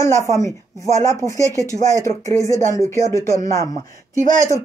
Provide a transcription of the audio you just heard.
La famille, voilà pour faire que tu vas être creusé dans le cœur de ton âme. Tu vas être.